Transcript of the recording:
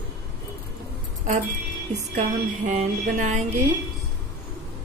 अब इसका हम हैंड बनाएंगे।